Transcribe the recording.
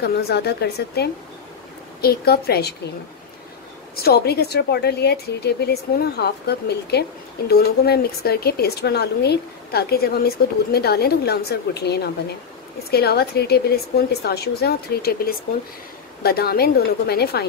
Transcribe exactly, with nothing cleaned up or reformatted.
कम ज़्यादा कर सकते हैं। एक cup fresh cream. Strawberry custard powder लिया है three table spoon और half cup milk है। इन दोनों को मैं मिक्स करके पेस्ट बना लूँगी ताकि जब हम इसको दूध में डालें तो लम्स और गुठलियाँ ना बने। इसके अलावा three table spoon पिस्ताशियोज़ हैं और three table spoon बादाम है। इन दोनों को मैंने फाइन।